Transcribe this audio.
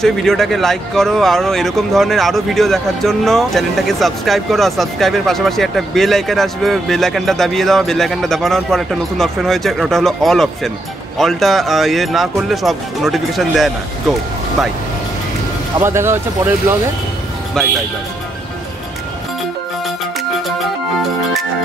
ভিডিওটাকে লাইক করো, আরও এরকম ধরনের আরও ভিডিও দেখার জন্য চ্যানেলটাকে সাবস্ক্রাইব করো। আর সাবস্ক্রাইবের পাশাপাশি একটা বেল আইকন আসবে, বেল আইকনটা দাবিয়ে দাও। বেল আইকনটা দাবানোর পর একটা নতুন অপশন হয়েছে, ওটা হলো অল অপশন। অলটা ইয়ে না করলে সব নোটিফিকেশান দেয় না। গো বাই, আবার দেখা হচ্ছে পরের ব্লগে। Bye bye bye.